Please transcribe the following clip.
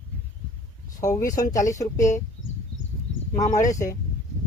2640 રૂપિયામાં મળે છે.